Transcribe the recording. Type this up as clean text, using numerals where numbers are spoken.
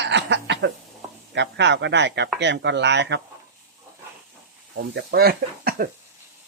กับข้าวก็ได้ กับแกล้มก็หลายครับ ผมจะเปิด